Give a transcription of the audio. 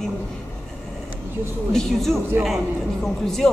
Di chiusura, ecco, di conclusione.